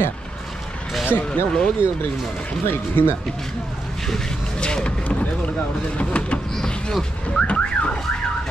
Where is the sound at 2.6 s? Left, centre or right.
Left.